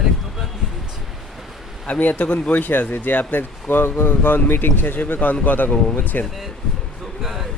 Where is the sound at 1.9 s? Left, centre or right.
Left.